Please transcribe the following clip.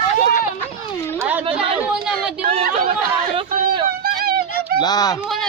Ayan, Wala mo na nga di mo. La. Mo na.